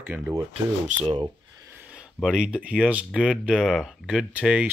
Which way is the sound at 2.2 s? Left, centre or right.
Centre.